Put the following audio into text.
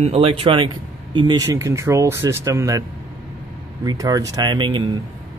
Electronic emission control system that retards timing and